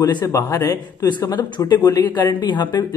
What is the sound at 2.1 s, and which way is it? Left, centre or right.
Speech, left.